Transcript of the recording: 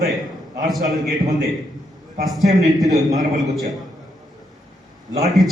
Arts college gate ముందే first time నేను మదనపల్లికి వచ్చాను. లాఠీ.